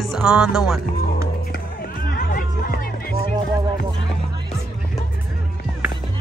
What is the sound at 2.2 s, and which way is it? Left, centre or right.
Music, left.